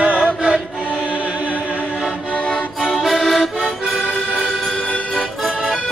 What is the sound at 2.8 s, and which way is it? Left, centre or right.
Accordion, centre.